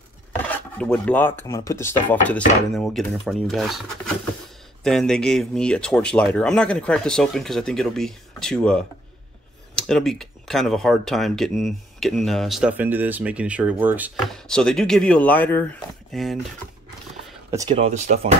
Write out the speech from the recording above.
The wood block. I'm going to put this stuff off to the side and then we'll get it in front of you guys. Then they gave me a torch lighter. I'm not going to crack this open because I think it'll be too, it'll be kind of a hard time getting stuff into this, making sure it works. So they do give you a lighter, and let's get all this stuff on.